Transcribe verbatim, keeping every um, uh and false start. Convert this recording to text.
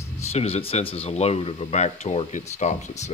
As soon as it senses a load of a back torque, it stops itself.